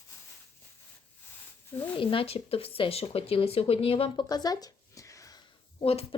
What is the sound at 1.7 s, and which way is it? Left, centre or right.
Speech, left.